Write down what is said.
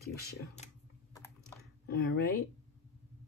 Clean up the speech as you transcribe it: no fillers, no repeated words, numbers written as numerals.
Fuchsia. All right.